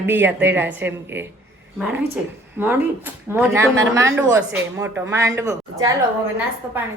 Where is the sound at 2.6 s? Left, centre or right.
Centre.